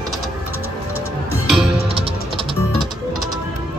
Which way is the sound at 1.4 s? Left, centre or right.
Centre.